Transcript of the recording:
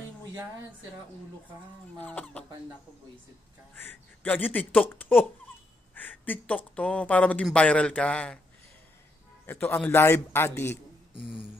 Mo yan, sira ulo ka. Magbaban ako, buisit ka. Gagi, TikTok to. TikTok to, para maging viral ka. Ito ang live addict.